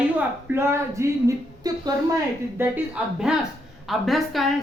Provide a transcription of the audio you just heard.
आपला जी नित्य कर्म आहे, that is अभ्यास. अभ्यास काय?